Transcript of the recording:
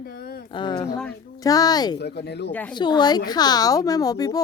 เออ ใช่ สวยกว่าในรูป สวยขาวแม่หมอปีโป้